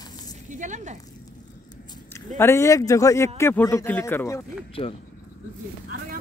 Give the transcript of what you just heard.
अरे एक जगह एक के फोटो क्लिक करवा। चलो।